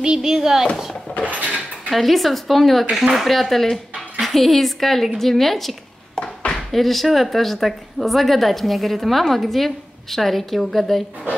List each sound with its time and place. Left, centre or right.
0.0 s a child's voice: centre
1.2 s a sound: right
1.9 s a woman's voice: centre
2.9 s a child's voice: centre
3.3 s a woman's voice: centre
6.1 s a sound: left
6.7 s a woman's voice: centre